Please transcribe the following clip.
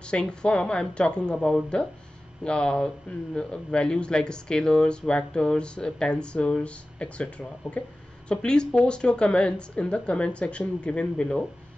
Saying form, I'm talking about the values like scalars, vectors, tensors, etc. Okay, so please post your comments in the comment section given below.